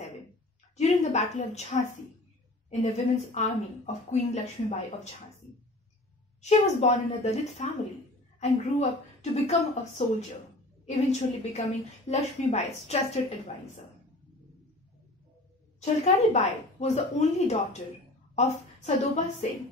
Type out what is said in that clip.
During the Battle of Jhansi in the women's army of Queen Lakshmibai of Jhansi. She was born in a Dalit family and grew up to become a soldier, eventually becoming Lakshmibai's trusted advisor. Jhalkari Bai was the only daughter of Sadoba Singh